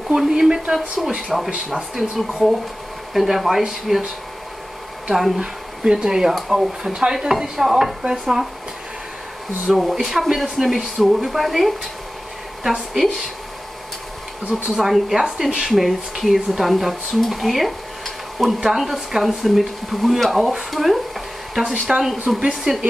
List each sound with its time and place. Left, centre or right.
0.1 s speech: centre
0.7 s speech: centre
5.4 s speech: right
9.8 s speech: centre
14.5 s speech: centre
16.3 s stir: centre
18.6 s speech: centre
21.9 s a woman's voice: centre